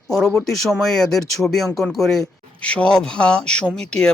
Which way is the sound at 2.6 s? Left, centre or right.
Centre.